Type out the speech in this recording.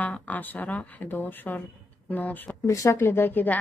10، 11، 12 بالشكل ده كده.